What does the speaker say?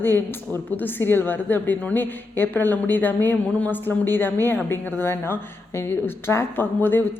ஒரு புது சீரியல் வருது அப்படின்னோடனே ஏப்ரலில் முடியுதாமே, 3 மாதத்தில் முடியுதாமே அப்படிங்கிறது வேணாம். ட்ராக் பார்க்கும்போதே.